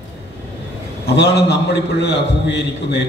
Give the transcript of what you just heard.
അതാണ് നമ്മളിപ്പോഴും അഭിമുഖീകരിക്കുന്ന.